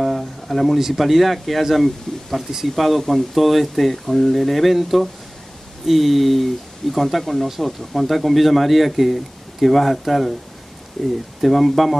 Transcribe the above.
A la municipalidad que hayan participado con todo con el evento y contar con nosotros, contar con Villa María que vas a estar, vamos.